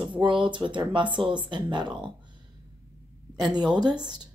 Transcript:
Of worlds with their muscles and metal. And the oldest?